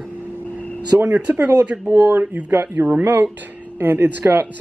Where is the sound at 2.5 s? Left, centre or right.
Right.